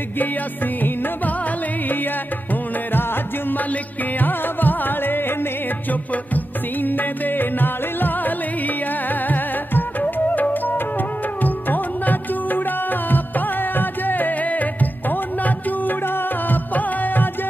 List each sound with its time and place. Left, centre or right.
0.8 s music: left
2.9 s music: left